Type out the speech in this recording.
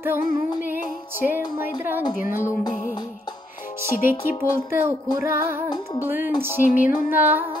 Tău nume cel mai drag din lume și de chipul tău curat, blând și minunat.